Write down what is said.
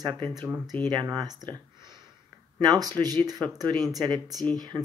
Pentru mântuirea noastră. N-au slujit făpturii.